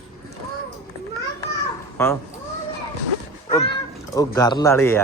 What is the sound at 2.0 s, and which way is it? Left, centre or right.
Speech, centre.